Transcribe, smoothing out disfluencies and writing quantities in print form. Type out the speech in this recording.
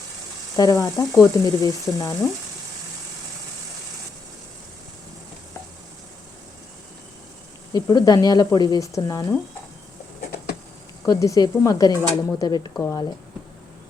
తర్వాత కొత్తిమీర వేస్తున్నాను. ఇప్పుడు ధనియాల పొడి వేస్తున్నాను. కొద్దిసేపు మగ్గనివ్వాలి, మూత పెట్టుకోవాలి.